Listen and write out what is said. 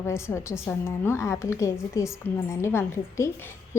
వేసి వచ్చేసాను నేను. యాపిల్ కేజీ తీసుకున్నానండి 150.